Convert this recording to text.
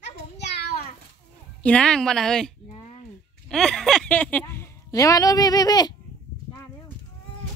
ถ้าผมยาวอ่ะ อีนางบ่น่ะเฮ้ย นาง เร็วมาดูพี่พี่พี่ จ้าเร็ว